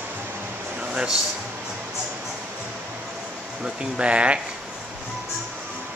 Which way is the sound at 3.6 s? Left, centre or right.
Right.